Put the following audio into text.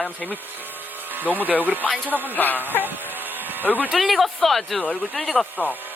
재밌지? 너무 내 얼굴이 빤히 쳐다본다. 얼굴 뚫리겠어, 아주. 얼굴 뚫리겠어.